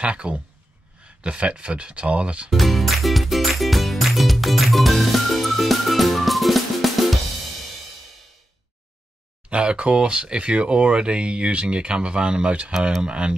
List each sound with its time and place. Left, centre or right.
0.0 s speech: right
2.5 s music: centre
9.5 s speech: right